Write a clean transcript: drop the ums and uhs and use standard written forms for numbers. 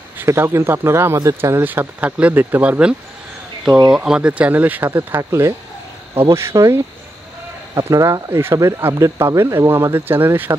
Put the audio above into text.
সেটাও কিন্তু আপনারা আমাদের চ্যানেলের সাথে থাকলে দেখতে পারবেন। তো আমাদের চ্যানেলের সাথে থাকলে অবশ্যই আপনারা এইসবের আপডেট পাবেন এবং আমাদের চ্যানেলের সাথে।